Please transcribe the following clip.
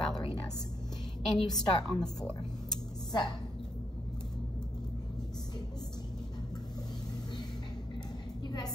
Ballerinas. And you start on the floor. So, let's get this tape. You guys